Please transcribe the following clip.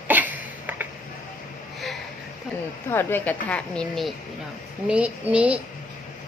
ทอดด้วยกระทะมินิพี่น้องมินิ